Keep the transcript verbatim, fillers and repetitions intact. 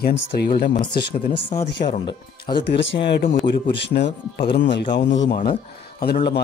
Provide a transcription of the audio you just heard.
സ്ത്രീകളുടെ മസ്തിഷ്കത്തിന് സാധിക്കാറുണ്ട്. അത് തീർച്ചയായിട്ടും ഒരു പുരുഷന് പകർന്നു നൽകാവുന്നതുമാണ്. അതിനുള്ള.